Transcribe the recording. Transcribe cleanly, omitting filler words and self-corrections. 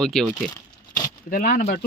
Okay okay. இதெல்லாம் நம்ம.